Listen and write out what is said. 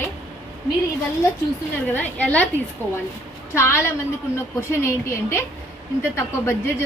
మీరు ఇవల్ల చూస్తున్నారు కదా, ఎలా తీసుకోవాలి? చాలా మందికి ఉన్న క్వశ్చన్ ఏంటి అంటే, ఇంత తక్కువ బడ్జెట్.